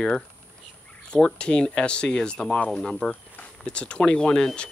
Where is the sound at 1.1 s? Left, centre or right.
Centre.